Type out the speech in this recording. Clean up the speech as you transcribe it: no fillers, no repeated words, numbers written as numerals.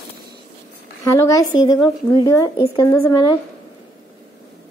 Hello guys, ये देखो video है, इसके अंदर से मैंने।